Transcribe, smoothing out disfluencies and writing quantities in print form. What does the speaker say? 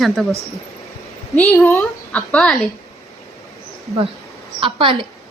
शांत बसली. निहू, आप्पा आले. बर, आप्पा आले.